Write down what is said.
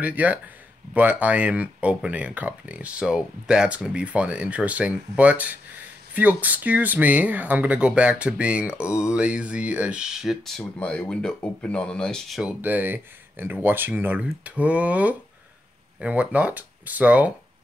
It yet, but I am opening a company, so that's going to be fun and interesting. But if you'll excuse me, I'm going to go back to being lazy as shit with my window open on a nice chill day and watching Naruto and whatnot. So,